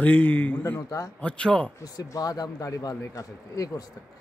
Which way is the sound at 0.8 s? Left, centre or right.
Left.